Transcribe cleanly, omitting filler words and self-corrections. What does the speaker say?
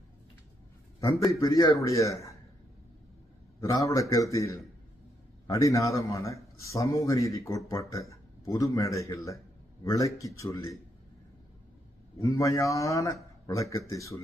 தந்தை பெரியாருடைய திராவிட கருத்தியல் அடிநாதமான சமூக நீதி கோட்பாட்டை பொது மேடைகளில் விளக்கி சொல்லி, உண்மையான விளக்கத்தை சொல்லி.